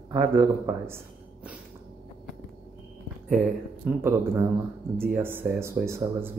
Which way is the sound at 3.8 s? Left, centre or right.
Centre.